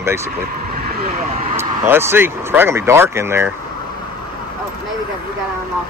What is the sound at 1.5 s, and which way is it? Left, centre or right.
Speech, centre.